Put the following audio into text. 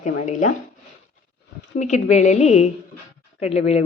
ಮಾಡಿಲ್ಲ. ಮಿಕ್ಕಿದ ಬೇಳೆಯಲ್ಲಿ ಕಡಲೆಬೇಳೆ.